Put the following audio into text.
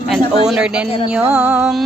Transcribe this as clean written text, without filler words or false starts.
And owner din yung